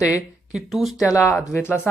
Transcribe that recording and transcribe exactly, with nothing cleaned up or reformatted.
की तूच त्याला अद्वैतला.